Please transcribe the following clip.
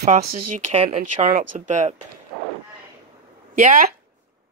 Fast as you can and try not to burp. Yeah?